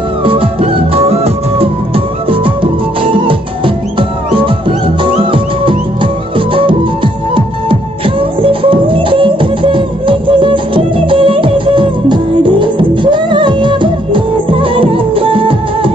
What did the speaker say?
(no speech)